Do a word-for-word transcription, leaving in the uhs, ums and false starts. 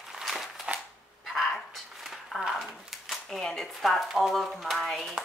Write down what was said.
Packed. Um, and it's got all of my